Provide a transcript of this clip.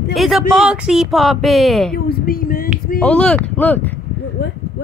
It's a Boxy Poppet. Yo, it's me, man. It's me. Oh, look, look. What?